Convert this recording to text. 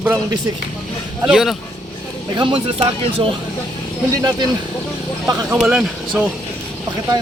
Sobrang basic. Ano? Yun oh. Naghamon sila sa akin, so hindi natin pakakawalan. So, pakitain.